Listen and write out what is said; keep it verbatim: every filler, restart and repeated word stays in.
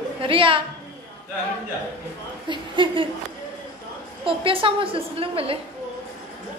रिया पप्पिया सामससो लोंबायलै।